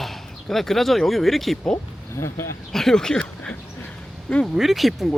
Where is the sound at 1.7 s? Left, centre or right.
Left.